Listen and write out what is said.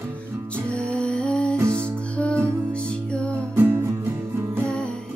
Just close your eyes.